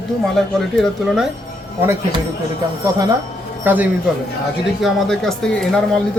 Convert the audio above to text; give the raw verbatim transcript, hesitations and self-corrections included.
কিন্তু মালের কোয়ালিটি এর তুলনায় অনেক হেভি কোয়ালিটি, আমি কথা না, কাজে মিল পাবেন। আর যদি কেউ আমাদের কাছ থেকে এনার মাল নিতে